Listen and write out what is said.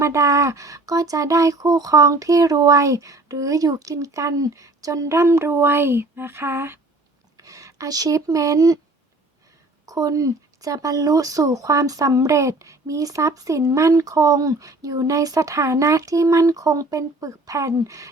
ดา ก็จะได้คู่ครองที่รวย หรืออยู่กินกันจนร่ำรวยนะคะ Achievement คุณจะบรรลุสู่ความสำเร็จ มีทรัพย์สินมั่นคง อยู่ในสถานะที่มั่นคงเป็นปึกแผ่น